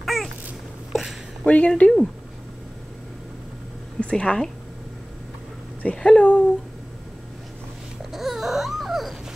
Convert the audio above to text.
What are you gonna do? You say hi? Say hello.